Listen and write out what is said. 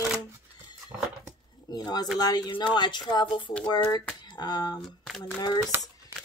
You know, as a lot of you know, I travel for work. I'm a nurse.